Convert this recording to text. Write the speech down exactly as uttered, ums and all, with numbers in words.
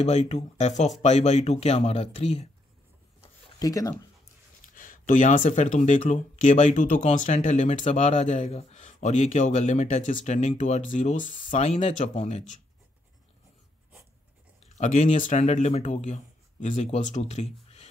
By two, f of pi by two क्या हमारा three है, ठीक है ना। तो यहाँ से फिर तुम देख लो के बाई टू तो कांस्टेंट है, लिमिट से बाहर आ जाएगा, और ये क्या होगा, limit h is tending toward zero sine h upon h, again ये स्टैंडर्ड लिमिट हो गया, is equals to three.